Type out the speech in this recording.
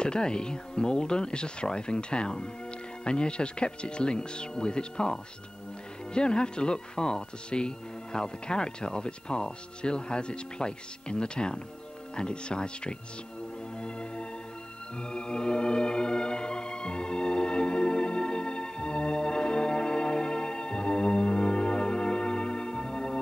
Today, Maldon is a thriving town, and yet has kept its links with its past. You don't have to look far to see how the character of its past still has its place in the town and its side streets.